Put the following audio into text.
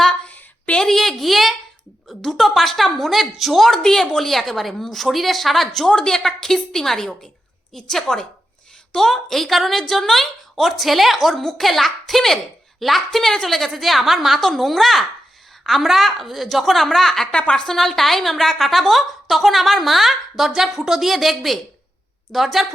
পেরিয়ে গিয়ে দুটো পাঁচটা মনে জোর দিয়ে বলি, একেবারে শরীরের সারা জোর দিয়ে একটা খিস্তি মারি ওকে, ইচ্ছে করে। তো এই কারণের জন্যই ওর ছেলে ওর মুখে লাথি মেরে লাথি মেরে চলে গেছে যে আমার মা তো নোংরা, আমরা যখন আমরা একটা পার্সোনাল টাইম আমরা কাটাবো তখন আমার মা দরজার ফুটো দিয়ে দেখবে, দরজার।